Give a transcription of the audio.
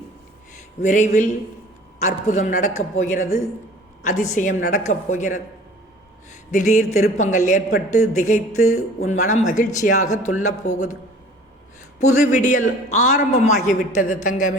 விரைவில் அற்புதம் நடக்கப் போகிறது, அதிசயம் நடக்கப் போகிறது. திடீர் திருப்பங்கள் ஏற்பட்டு திகைத்து உன் மனம் மகிழ்ச்சியாக துள்ளப் போகுது. புது விடியல் ஆரம்பமாகிவிட்டது தங்கமே.